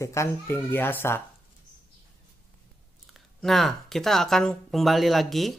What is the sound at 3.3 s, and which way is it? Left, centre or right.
Speech, centre.